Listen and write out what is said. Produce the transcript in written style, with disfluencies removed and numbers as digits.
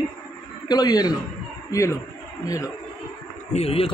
चलो ये लो, ये लो, ये लो, ये लो, ये।